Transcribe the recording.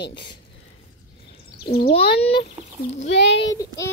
One red.